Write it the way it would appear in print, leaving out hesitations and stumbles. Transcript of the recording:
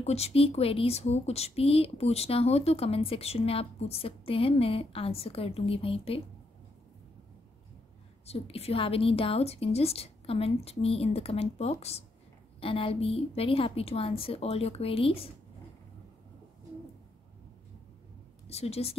कुछ भी क्वेरीज हो, कुछ भी पूछना हो तो कमेंट सेक्शन में आप पूछ सकते हैं, मैं आंसर कर दूंगी वहीं पे। So if you have any doubts, you can just comment me in the comment box and I'll be very happy to answer all your queries. So just